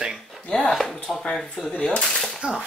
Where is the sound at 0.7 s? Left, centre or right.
Centre.